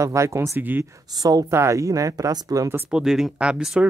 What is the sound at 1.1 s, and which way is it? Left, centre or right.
Speech, right.